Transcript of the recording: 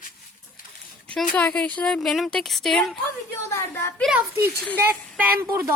Çünkü arkadaşlar, benim tek isteğim O videolarda bir hafta içinde ben burada.